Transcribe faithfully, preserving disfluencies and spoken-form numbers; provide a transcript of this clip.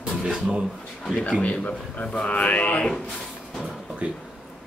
And there's no leaking. Bye bye. Uh, okay.